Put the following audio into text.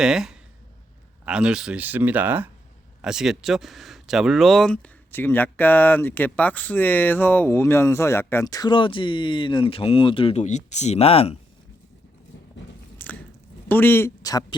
않을 수 있습니다. 아시겠죠? 자, 물론 지금 약간 이렇게 박스에서 오면서 약간 틀어지는 경우들도 있지만 뿌리 잡히.